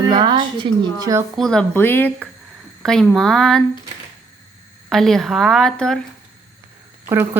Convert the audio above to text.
Чи ні? Чи акула, бик, кайман, алігатор, крокодил.